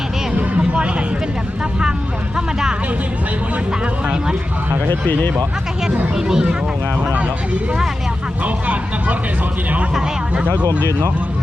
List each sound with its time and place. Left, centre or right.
0.3 s vehicle: right
2.3 s speech: centre
4.9 s speech: left
6.1 s speech: centre
8.4 s speech: right